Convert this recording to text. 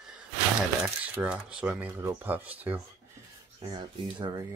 I had extra, so I made little puffs too. I got these over here.